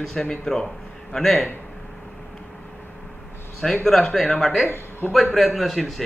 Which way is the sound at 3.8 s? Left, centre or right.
Centre.